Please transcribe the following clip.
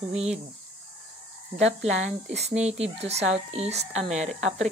Weed. The plant is native to Southeast Africa.